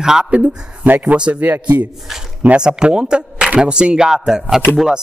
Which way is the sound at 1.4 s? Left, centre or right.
Right.